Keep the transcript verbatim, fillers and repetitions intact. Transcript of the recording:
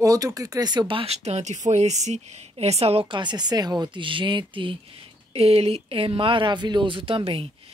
Outro que cresceu bastante foi esse, essa Alocasia serrote. Gente, ele é maravilhoso também.